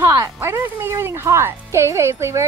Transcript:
Hot. Why do I have to make everything hot? Okay, Paisley, where